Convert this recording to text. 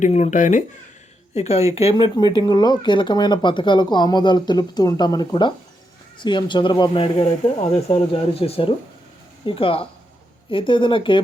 మీటింగ్లు ఉంటాయని, ఇక ఈ కేబినెట్ మీటింగుల్లో కీలకమైన పథకాలకు ఆమోదాలు తెలుపుతూ ఉంటామని కూడా సీఎం చంద్రబాబు నాయుడు గారు అయితే ఆదేశాలు జారీ చేశారు. ఇక ఏదైనా.